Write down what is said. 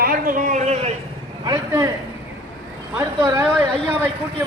ஆறுமுகம் அவர்களை அழைத்து மருத்துவர் ஐயாவை கூட்டி.